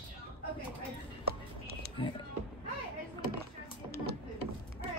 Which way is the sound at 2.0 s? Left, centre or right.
Centre.